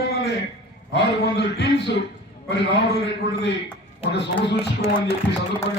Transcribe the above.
600 teams మరి రావడం అనేటువంటిది ఒక శుభసూచకం అని చెప్పి సందర్భంగా.